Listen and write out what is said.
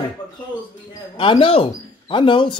I know. I know.